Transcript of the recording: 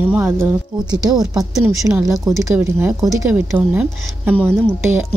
அதில் ஊற்றிட்டு ஒரு 10 நிமிஷம் நல்லா கொதிக்க விடுங்க. கொதிக்க விட்டோன்னே நம்ம வந்து முட்டையை